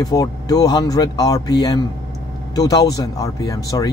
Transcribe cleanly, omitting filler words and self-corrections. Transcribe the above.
For 200 RPM, 2000 RPM, sorry.